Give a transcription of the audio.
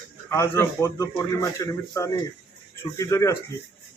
आज बौद्ध पौर्णिमाच्या निमित्ताने सुट्टी जरी असली.